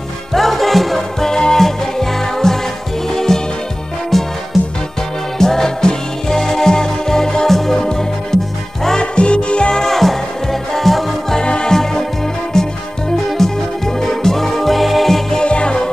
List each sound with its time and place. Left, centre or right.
0.3 s music: centre
1.2 s music: left; by 4.3 s centre
5.4 s music: centre
7.4 s music: centre
9.0 s music: left
9.8 s music: centre
11.3 s music: left
11.7 s music: centre
15.4 s music: left